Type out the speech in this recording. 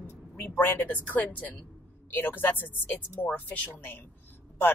Rebranded as Clinton, you know, because that's its more official name. But